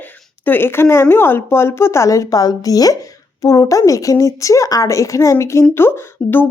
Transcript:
তো এখানে আমি অল্প অল্প তালের পাল্প দিয়ে পুরোটা মেখে নিচ্ছি। আর এখানে আমি কিন্তু দু